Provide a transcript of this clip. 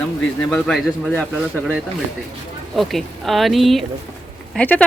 एकदम रिजनेबल प्राइजेसमध्ये आपल्याला सगळं इथं मिळते. ओके, आणि ह्याच्यात.